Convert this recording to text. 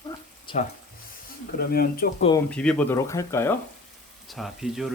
자, 그러면 조금 비벼보도록 할까요? 자, 비주얼.